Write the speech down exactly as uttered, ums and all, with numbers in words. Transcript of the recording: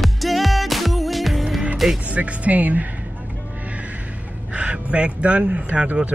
Take the wind. eight sixteen. Bank done. Time to go to